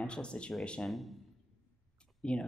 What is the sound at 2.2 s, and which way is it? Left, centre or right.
Speech, left.